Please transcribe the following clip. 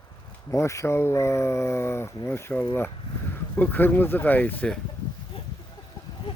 Maşallah, maşallah. Bu kırmızı kayısı.